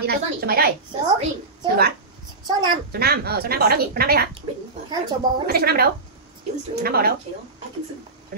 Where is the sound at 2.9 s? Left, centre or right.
Right.